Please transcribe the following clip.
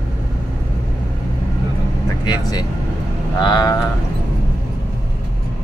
Tag 15. Ah.